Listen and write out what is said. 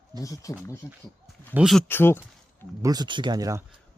무수축, 무수축. 무수축. 물수축이 아니라.